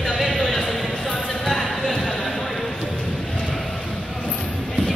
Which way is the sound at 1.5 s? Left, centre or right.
Centre.